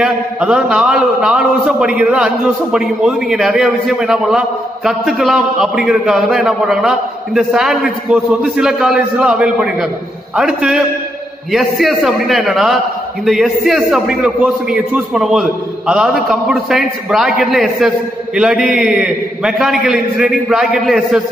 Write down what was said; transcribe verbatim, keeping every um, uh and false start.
அதாவது நாலு நாலு வருஷம் படிக்கிறது அஞ்சு வருஷம் படிக்கும் போது நீங்க நிறைய விஷயம் என்ன பண்ணலாம், கத்துக்கலாம். அப்படிங்கிறதுக்காக தான் என்ன பண்றாங்கன்னா இந்த சாண்ட்விச் கோர்ஸ் வந்து சில காலேஜ்ல அவைல் பண்ணிருக்காங்க. அடுத்து எஸ்எஸ் அப்படின்னா என்னன்னா, இந்த எஸ்எஸ் அப்படிங்கிற கோர்ஸ் நீங்க சூஸ் பண்ணும்போது, அதாவது கம்ப்யூட்டர் சயின்ஸ் பிராக்கெட்ல எஸ்எஸ், இல்லாட்டி மெக்கானிக்கல் இன்ஜினியரிங் பிராக்கெட்ல எஸ்எஸ்.